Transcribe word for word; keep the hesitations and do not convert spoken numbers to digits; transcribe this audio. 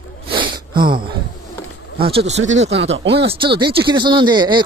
はあ、あ、ちょっと進めてみようかなと思います。ちょっと電池切れそうなんで、えー